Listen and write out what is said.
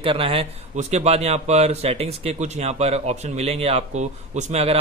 करना है। उसके बाद यहाँ पर सेटिंग्स के कुछ यहाँ पर ऑप्शन मिलेंगे आपको, उसमें अगर